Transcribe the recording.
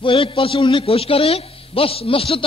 वो एक पर से उड़ने की कोशिश करें, बस मकसद।